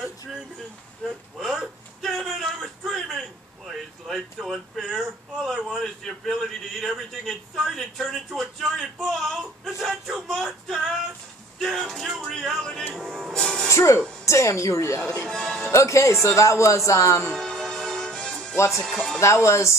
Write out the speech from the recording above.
I'm dreaming. What? Damn it, I was dreaming! Why is life so unfair? All I want is the ability to eat everything in sight and turn into a giant ball! Is that too much to ask? Damn you, reality! True. Damn you, reality. Okay, so that was, what's it called? That was